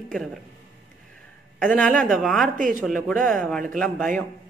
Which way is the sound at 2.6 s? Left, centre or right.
Right.